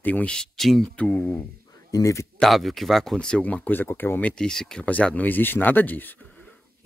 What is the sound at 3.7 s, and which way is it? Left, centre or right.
Speech, left.